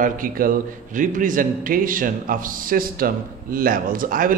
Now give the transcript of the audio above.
Hierarchical representation of system levels. I will